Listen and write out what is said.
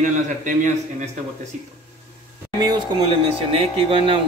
Las artemias en este botecito. Amigos, como les mencioné que iban a